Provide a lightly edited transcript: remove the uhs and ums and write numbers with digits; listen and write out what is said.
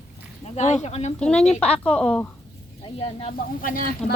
Nag-ayos ako ng Tingnan niyo pa ako, oh. Ayan, nabaon ka na.